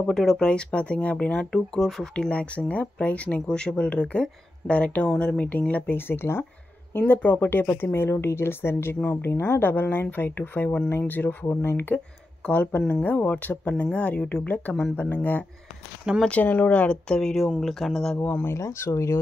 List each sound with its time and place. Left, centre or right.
0.0 s speech: centre
0.4 s speech: centre
1.5 s speech: centre
2.1 s speech: centre
5.1 s speech: centre
5.4 s speech: left
5.9 s speech: left
12.4 s speech: left; by 18.2 s centre
18.5 s speech: left